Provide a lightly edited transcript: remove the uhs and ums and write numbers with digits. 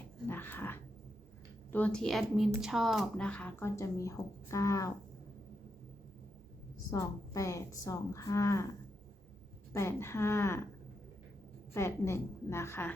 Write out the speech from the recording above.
นะคะ ตัวที่แอดมินชอบนะคะก็จะมี 69 28 25 85 81 นะคะ